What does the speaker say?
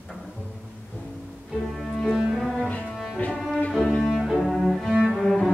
(no speech)